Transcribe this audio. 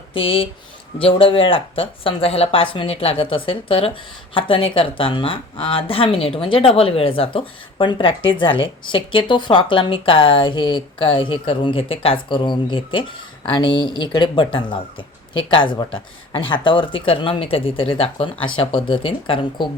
ते जेवढं वेळ लागतं, समजा ह्याला 5 मिनिट लागत असेल तर हाताने करताना 10 मिनिट, म्हणजे डबल वेळ जातो. पण प्रॅक्टिस झाले. शक्यतो फ्रॉकला मी हे करून घेते, काज करून घेते आणि इकडे बटन लावते, हे काज बटन. आणि हातावरती करणं मी कधीतरी दाखवून अशा पद्धतीने, कारण खूप.